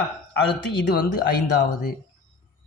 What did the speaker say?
அடுத்து இது வந்து ஐந்தாவது.